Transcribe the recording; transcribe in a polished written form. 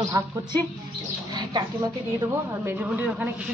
ভাগ করছি, কাকিমাকে দিয়ে দেবো, আর মেজো বোনটির ওখানে কিছু।